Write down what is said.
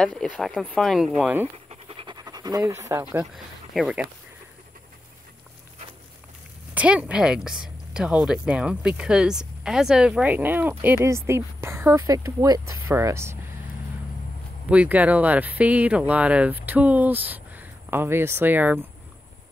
If I can find one. Move, Falco. Here we go. Tent pegs to hold it down, because as of right now, it is the perfect width for us. We've got a lot of feed, a lot of tools, obviously our